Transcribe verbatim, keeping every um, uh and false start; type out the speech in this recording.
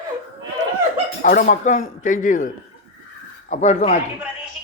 അവിടെ മൊത്തം ചേഞ്ച് ചെയ്ത് അപ്പോൾ എടുത്ത് മാറ്റി.